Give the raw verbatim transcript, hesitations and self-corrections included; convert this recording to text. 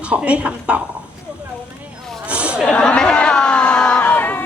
ขอไม่ทำต่อ ไม่ให้ออก